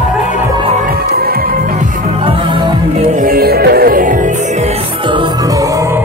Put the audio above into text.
Ангелы.